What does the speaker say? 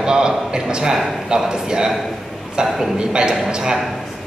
ก็ในธรรมชาติเราอาจจะเสีย สัตว์กลุ่มนี้ไปจากธรรมชาติ